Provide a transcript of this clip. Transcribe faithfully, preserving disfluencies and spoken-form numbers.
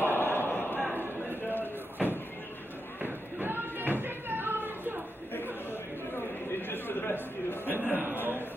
Ninjas to the rescue. And now.